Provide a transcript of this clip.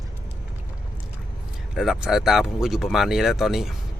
ระดับสายตาผมก็อยู่ประมาณนี้แล้วตอนนี้